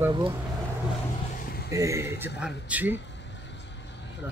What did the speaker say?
এই যে পার হচ্ছি।